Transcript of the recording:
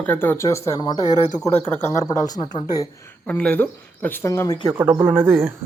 అయితే వచ్చేస్తాయి అనమాట. ఏ రైతు కూడా ఇక్కడ కంగారు పడాల్సినటువంటి పని లేదు. ఖచ్చితంగా మీకు యొక్క డబ్బులు అనేది.